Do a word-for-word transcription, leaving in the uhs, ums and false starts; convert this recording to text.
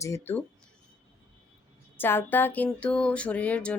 যেহেতু। চালতা কিন্তু শরীরের জন্য।